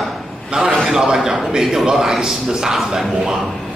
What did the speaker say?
难道你要跟老板讲，我每一天我都要拿一个新的砂纸来磨吗？